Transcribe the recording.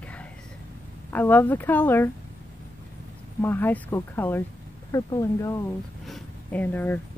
Guys, I love the color. My high school colors, purple and gold. And our